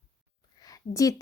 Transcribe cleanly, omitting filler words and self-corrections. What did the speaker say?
Діти.